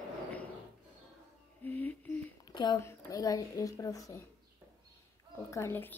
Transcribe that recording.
Aqui, ó, pegar isso pra você. Colocar ele aqui.